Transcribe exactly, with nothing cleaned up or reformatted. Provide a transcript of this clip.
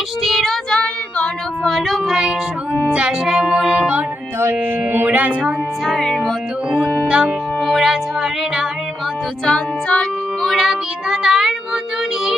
বৃষ্টির জল বনফল খাই শয্যা শ্যামল বনতল। মোরা ঝঞ্ঝার মতো উদ্দাম, মোরা ঝর্ণার মতো চঞ্চল, মোরা বিধাতার মতো।